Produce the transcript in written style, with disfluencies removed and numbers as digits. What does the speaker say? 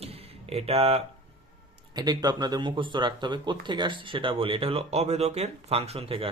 এটা এটা একটু আপনাদের মুখস্থ রাখতে হবে, কোত্থেকে আসছে সেটা বলি। এটা হলো অবেদকের ফাংশন থেকে।